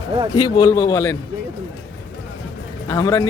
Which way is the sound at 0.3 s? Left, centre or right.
Centre.